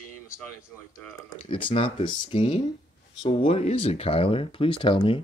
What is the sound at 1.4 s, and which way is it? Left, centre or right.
Speech, centre.